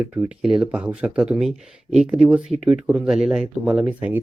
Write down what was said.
Tweet केलेलं पाहू शकता तुम्ही. एक दिवस ही ट्विट करून झालेलं आहे. तुम्हाला मी सांगितलं.